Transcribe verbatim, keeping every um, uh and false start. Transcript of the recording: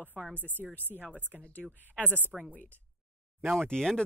Farms this year to see how it's gonna do as a spring wheat. Now at the end of